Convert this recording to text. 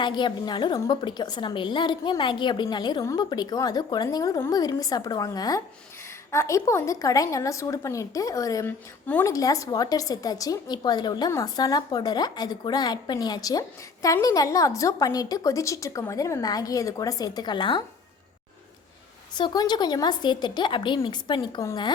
Maggi அப்படின்னாலும் ரொம்ப பிடிக்கும். ஸோ நம்ம எல்லாருக்குமே மேகி அப்படின்னாலே ரொம்ப பிடிக்கும். அது குழந்தைங்களும் ரொம்ப விரும்பி சாப்பிடுவாங்க. இப்போ வந்து கடாய் நல்லா சூடு பண்ணிவிட்டு ஒரு 3 கிளாஸ் வாட்டர் சேர்த்தாச்சு. இப்போ அதில் உள்ள மசாலா பவுடரை அது கூட ஆட் பண்ணியாச்சு. தண்ணி நல்லா அப்சர்வ் பண்ணிவிட்டு கொதிச்சிட்டு இருக்கும் போது நம்ம மேகி அது கூட சேர்த்துக்கலாம். ஸோ கொஞ்சம் கொஞ்சமாக சேர்த்துட்டு அப்படியே மிக்ஸ் பண்ணிக்கோங்க.